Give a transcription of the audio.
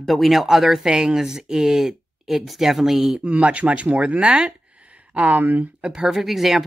But we know other things, it's definitely much, much more than that. A perfect example.